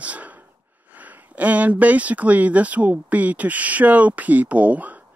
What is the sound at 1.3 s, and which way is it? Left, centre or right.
Speech, centre.